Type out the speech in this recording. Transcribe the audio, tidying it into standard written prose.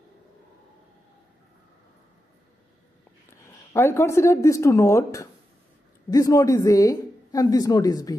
I'll consider these two nodes. This node is A and this node is B.